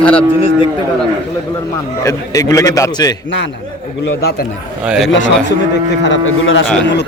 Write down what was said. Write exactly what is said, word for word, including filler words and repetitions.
খারাপ জিনিস দেখতে খারাপ, আসলে এগুলোর মান ভালো। এ- এগুলো কি দাঁতছে? না না না, এগুলো দাঁতে নাই। এগুলো হ্যাঁ, এখনো সবসময় দেখতে খারাপ। এগুলোর আসলে মূলত।